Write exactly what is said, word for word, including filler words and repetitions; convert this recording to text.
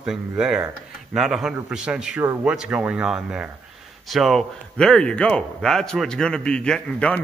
There. Not a hundred percent sure what's going on there. So there you go. That's what's gonna be getting done.